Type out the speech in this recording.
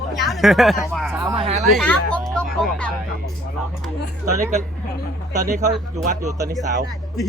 สาวมหาลัย สาวผมดกผมด ตอนนี้เขาอยู่วัดอยู่ตอนนี้สาว